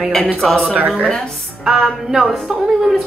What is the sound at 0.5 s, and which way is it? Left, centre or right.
Speech, centre.